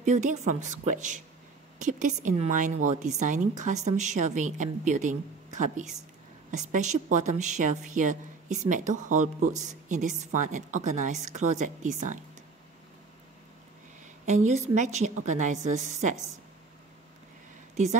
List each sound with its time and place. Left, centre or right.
0.0 s speech: right
6.5 s speech: right
14.2 s speech: right